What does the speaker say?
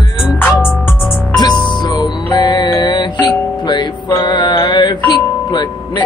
This old man, he played five, he played.